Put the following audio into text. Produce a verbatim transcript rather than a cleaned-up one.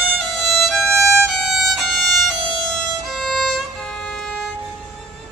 (no speech)